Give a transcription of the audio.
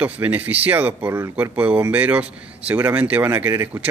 Beneficiados por el cuerpo de bomberos seguramente van a querer escuchar.